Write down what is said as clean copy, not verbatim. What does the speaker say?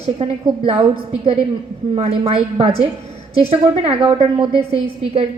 সেখানে খুব লাউড স্পিকারে মানে মাইক বাজে। চেষ্টা করবেন 11টার মধ্যে সেই স্পিকার।